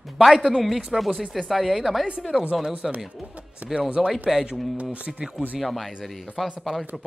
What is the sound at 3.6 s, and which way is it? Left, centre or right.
Speech, right.